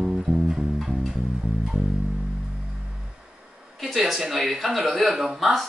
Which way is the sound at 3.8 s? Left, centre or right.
Centre.